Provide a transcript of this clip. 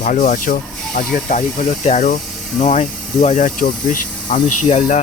ভালো আছো। আজকের তারিখ হলো 13/9/2024। আমি শিয়ালদা।